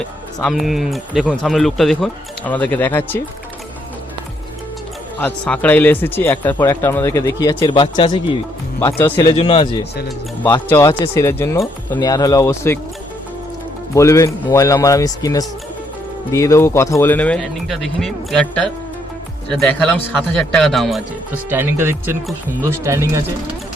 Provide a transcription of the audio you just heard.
সামনে দেখুন, সামনের লুকটা দেখুন, আপনাদেরকে দেখাচ্ছি। আজ সাঁকরাইলে এসেছি, একটার পর একটা আপনাদেরকে দেখিয়ে যাচ্ছি। এর বাচ্চা আছে কি? বাচ্চাও সেলের জন্য আছে, বাচ্চাও আছে সেলের জন্য। তো নেওয়ার হলে অবশ্যই বলবেন, মোবাইল নাম্বার আমি স্ক্রিনে দিয়ে দেবো, কথা বলে নেবেন। স্ট্যান্ডিংটা দেখে নিন পেয়ারটার, যেটা দেখালাম 7000 টাকা দাম আছে। তো স্ট্যান্ডিংটা দেখছেন, খুব সুন্দর স্ট্যান্ডিং আছে।